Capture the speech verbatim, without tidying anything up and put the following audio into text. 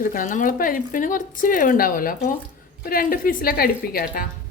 എടുക്കണം. നമ്മളെ പരിപ്പിന് കുറച്ച് വേവുണ്ടാവുമല്ലോ, അപ്പോൾ ഒരു രണ്ട് ഫീസിലൊക്കെ അടുപ്പിക്കാം കേട്ടോ.